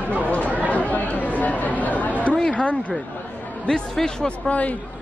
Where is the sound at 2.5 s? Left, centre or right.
Left.